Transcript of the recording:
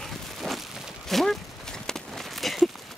Come on.